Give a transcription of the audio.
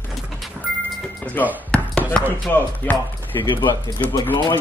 Let's go. 13-12, y'all. Okay, good luck. Good luck. You want one?